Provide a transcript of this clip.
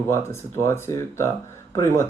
Ситуацією та приймати.